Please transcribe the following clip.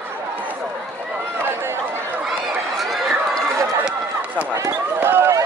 上来。